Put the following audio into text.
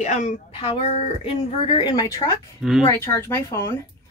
Power inverter in my truck where I charge my phone.